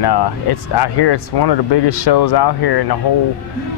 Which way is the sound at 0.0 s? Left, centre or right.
Left.